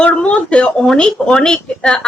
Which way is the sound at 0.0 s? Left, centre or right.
Centre.